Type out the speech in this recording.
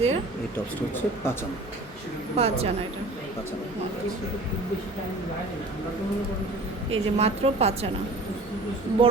এই টপসটা হচ্ছে 5 আনা। 5 আনা এটা। 5 আনা। এই যে মাত্র 5 আনা। বড়।